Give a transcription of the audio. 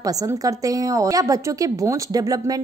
पसंद करते हैं और क्या बच्चों के बोन्स डेवलपमेंट।